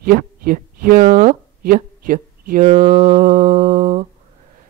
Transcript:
Y, Y, Y, Y, Y, Y.